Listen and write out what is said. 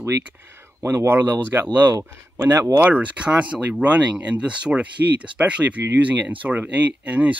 Week when the water levels got low. When that water is constantly running in this sort of heat, especially if you're using it in sort of any